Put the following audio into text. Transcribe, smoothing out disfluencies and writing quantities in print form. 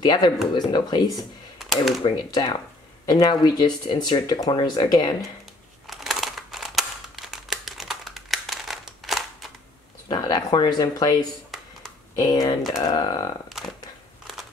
The other blue is in place, and we bring it down. And now we just insert the corners again. So now that corner is in place, and